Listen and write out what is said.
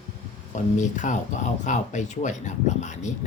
คนมีข้าวก็เอาข้าวไปช่วยนะประมาณนี้